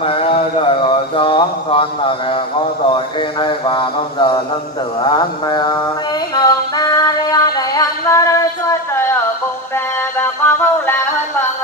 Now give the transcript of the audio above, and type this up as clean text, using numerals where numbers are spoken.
Mẹ trời cho con là kẻ có tội khi nay và trong giờ lâm tử. Amen. Mừng Maria đầy ơn và Đức Chúa Trời ở cùng bà, bà có phúc là hơn mọi.